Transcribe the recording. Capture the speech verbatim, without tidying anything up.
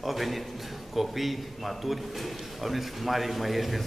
Au venit copii maturi, au venit mari maestri.